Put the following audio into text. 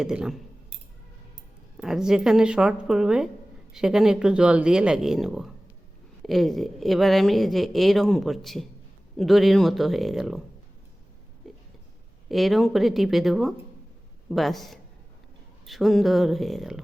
দিলাম। আর যেখানে শর্ট পড়বে সেখানে একটু জল দিয়ে লাগিয়ে নেব। এই যে এবার আমি এই যে এইরকম করছি, দড়ির মতো হয়ে গেল। এইরকম করে টিপে দেব, বাস সুন্দর হয়ে গেল।